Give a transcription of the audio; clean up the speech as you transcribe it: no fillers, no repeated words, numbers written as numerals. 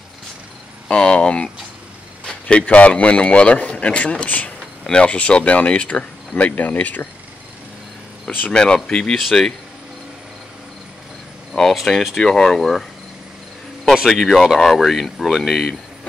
Cape Cod Wind and Weather Instruments, and they also sell Downeaster, make Downeaster. This is made out of PVC, all stainless steel hardware. Plus they give you all the hardware you really need.